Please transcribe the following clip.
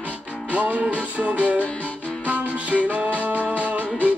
거울 속에 당신 얼굴.